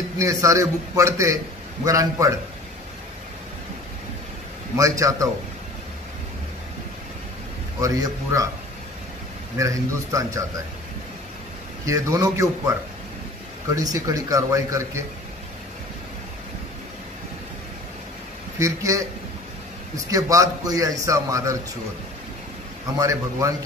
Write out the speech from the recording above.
इतने सारे बुक पढ़ते मगर अनपढ़। मैं चाहता हूं और ये पूरा मेरा हिंदुस्तान चाहता है कि ये दोनों के ऊपर कड़ी से कड़ी कार्रवाई करके फिर के इसके बाद कोई ऐसा मादर चोद हमारे भगवान।